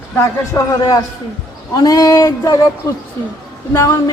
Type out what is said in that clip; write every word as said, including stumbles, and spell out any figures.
ঢাকা শহরে আসছি, অনেক জায়গায় খুঁজছি, কিন্তু আমার।